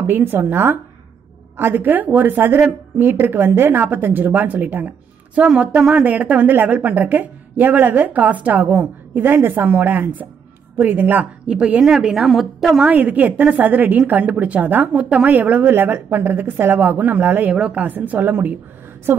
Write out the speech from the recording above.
அப்படின்னு சொன்னால் அதுக்கு ஒரு சதுர மீட்டருக்கு வந்து 45 ரூபான்னு சொல்லிட்டாங்க. ஸோ மொத்தமாக அந்த இடத்த வந்து லெவல் பண்ணுறதுக்கு எவ்வளவு காஸ்ட் ஆகும்? இதுதான் இந்த சம்மோட ஆன்சர். புரியுதுங்களா? இப்போ என்ன அப்படின்னா மொத்தமாக இதுக்கு எத்தனை சதுரடின்னு கண்டுபிடிச்சாதான் மொத்தமாக எவ்வளவு லெவல் பண்ணுறதுக்கு செலவாகும், நம்மளால் எவ்வளோ காசுன்னு சொல்ல முடியும். ஸோ.